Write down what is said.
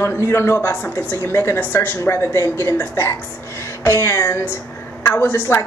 You don't know about something, so you make an assertion rather than getting the facts. And I was just like,